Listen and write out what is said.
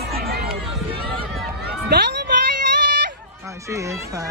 Go, Lamaya! Oh, she is fine.